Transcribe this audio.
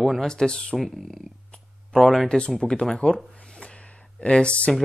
Bueno, este probablemente es un poquito mejor. Es simplemente.